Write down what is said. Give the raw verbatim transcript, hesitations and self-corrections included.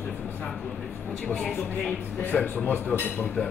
Sem som måste också poängtera.